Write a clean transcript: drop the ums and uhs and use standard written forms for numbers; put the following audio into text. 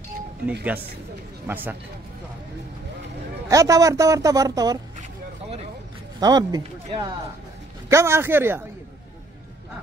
Ini gas masak. Tawar, tawar, tawar, tawar. Tawar bi. Ya. Kam akhir ya?